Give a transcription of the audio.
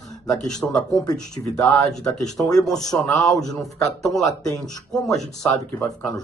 Da questão da competitividade, da questão emocional de não ficar tão latente como a gente sabe que vai ficar no